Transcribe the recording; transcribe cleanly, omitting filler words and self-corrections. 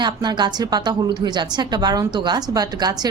আপনার গাছের পাতা হলুদ হয়ে যাচ্ছে, একটা বাড়ন্ত গাছ, বাট গাছের